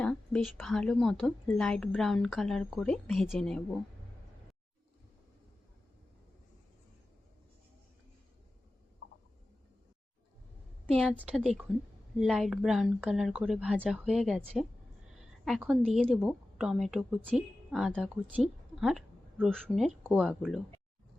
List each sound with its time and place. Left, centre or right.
0.0 s a woman's voice: centre
9.0 s a sound: left
10.9 s a woman's voice: centre